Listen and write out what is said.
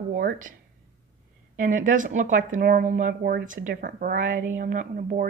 Mugwort, and it doesn't look like the normal mugwort, it's a different variety. I'm not going to bore